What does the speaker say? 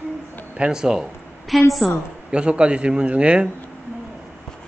Pencil. Pencil. 여섯 가지 질문 중에.